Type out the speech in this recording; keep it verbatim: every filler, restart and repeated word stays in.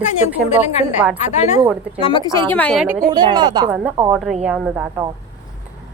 Description ബോക്സിൽ WhatsApp link കൊടുത്തിട്ടുണ്ട്. നമുക്ക് ശരിക്കും വയനാട്ടിൽ കൂടുതലുള്ളതാ. വന്ന് ഓർഡർ ചെയ്യാവുന്നതാട്ടോ.